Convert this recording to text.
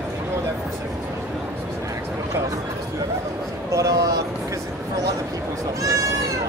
Ignore that for a second. But because for a lot of the people and stuff.